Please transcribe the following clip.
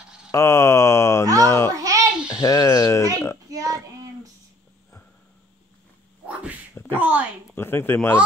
Oh, no. Oh, head. Head. Head, gut, and gone. I think they might have.